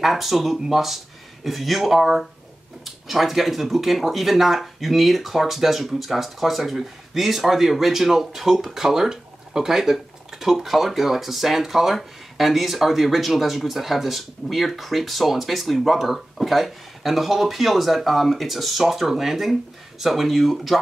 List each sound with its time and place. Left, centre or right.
0.0 s speech: centre